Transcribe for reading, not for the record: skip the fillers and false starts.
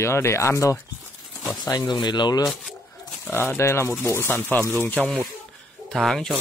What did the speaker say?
Để ăn thôi. Quả xanh dùng để nấu nước. Đây là một bộ sản phẩm dùng trong một tháng cho.